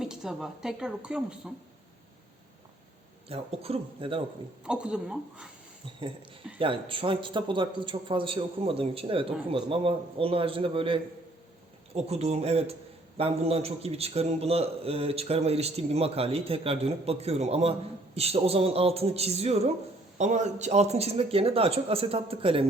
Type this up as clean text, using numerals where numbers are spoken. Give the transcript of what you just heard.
Bir kitabı tekrar okuyor musun? Ya okurum. Neden okumayayım? Okudun mu? Yani şu an kitap odaklı çok fazla şey okumadığım için evet, okumadım ama onun haricinde böyle okuduğum, evet ben bundan çok iyi bir çıkarım, buna çıkarıma eriştiğim bir makaleyi tekrar dönüp bakıyorum ama işte o zaman altını çiziyorum ama altını çizmek yerine daha çok asetatlı kalem.